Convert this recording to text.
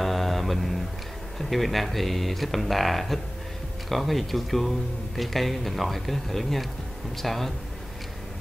Mình thích kiểu Việt Nam thì thích đậm đà, thích có cái gì chua chua cay cay ngọt ngọt thì cứ thử nha, không sao hết.